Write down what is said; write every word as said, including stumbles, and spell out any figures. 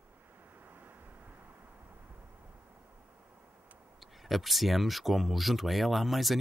Apreciamos como, junto a ela, há mais